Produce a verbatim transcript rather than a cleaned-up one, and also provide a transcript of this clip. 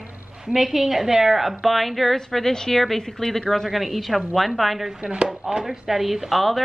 Making their binders for this year. Basically, the girls are gonna each have one binder. It's gonna hold all their studies, all their